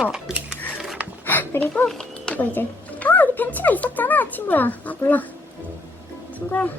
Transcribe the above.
그리고 이거 이제, 아, 여기 벤치가 있었잖아, 친구야. 아, 몰라. 친구야.